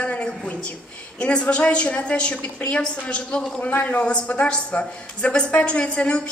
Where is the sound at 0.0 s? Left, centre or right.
Left.